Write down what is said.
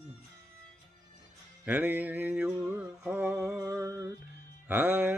And in your heart I